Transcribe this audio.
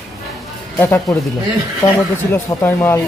Attack করে দিল। তার মধ্যে ছিল সাতাই মাল।